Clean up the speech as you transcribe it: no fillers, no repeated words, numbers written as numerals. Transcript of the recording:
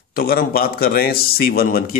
तो अगर हम बात कर रहे हैं C11 की।